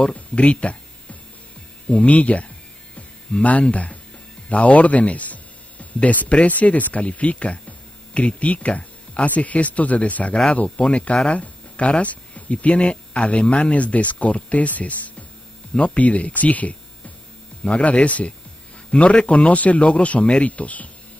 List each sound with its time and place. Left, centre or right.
0.0 s a man's voice: left
1.9 s a man's voice: left